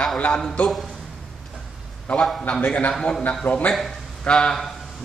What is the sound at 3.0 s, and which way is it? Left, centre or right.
Speech, centre.